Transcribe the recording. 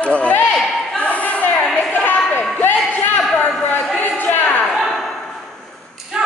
Good. Get in there. Make it happen. Good job, Barbara. Good job.